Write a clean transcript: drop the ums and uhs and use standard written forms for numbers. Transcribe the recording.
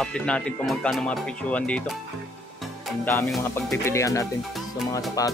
Update natin kung magkano mga presyuhan dito. Ang daming mga pagpipilian natin sa mga sapatos.